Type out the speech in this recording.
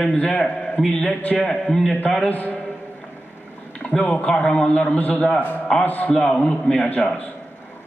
Milletçe minnettarız ve o kahramanlarımızı da asla unutmayacağız.